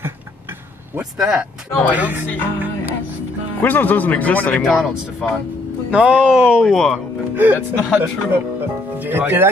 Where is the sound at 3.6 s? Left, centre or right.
Left.